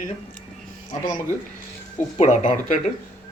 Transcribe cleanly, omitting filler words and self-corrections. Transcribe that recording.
അപ്പോൾ നമുക്ക് ഉപ്പിടാം കേട്ടോ അടുത്തായിട്ട്.